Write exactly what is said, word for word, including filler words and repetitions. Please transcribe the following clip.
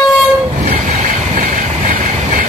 (no speech)